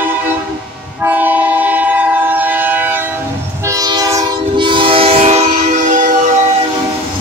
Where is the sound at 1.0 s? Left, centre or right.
Centre; by 5.4 s right.